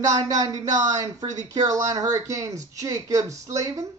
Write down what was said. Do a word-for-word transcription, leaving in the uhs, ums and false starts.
nine ninety-nine for the Carolina Hurricanes, Jaccob Slavin.